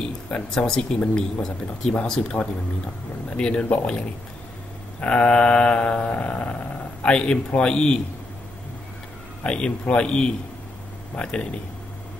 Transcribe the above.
ອັນສະມາຊິກນີ້ມັນມີວ່າຊັ້ນໄປເນາະ ທີ່ວ່າເຮົາສືບທອດນີ້ມັນມີເນາະ. ອັນນີ້ມັນບອກວ່າຫຍັງນີ້ I employee I employee ມາຈາກໃດນີ້?